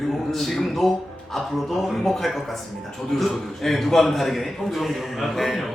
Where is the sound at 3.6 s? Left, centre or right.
Centre.